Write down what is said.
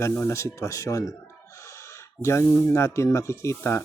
Gano'n na sitwasyon. Diyan natin makikita.